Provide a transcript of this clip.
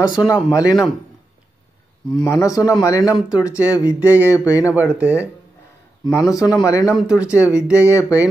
మనసున మలినం తుడిచే విద్యయే పైనబడితే, మనసున మలినం తుడిచే విద్యయే పైన.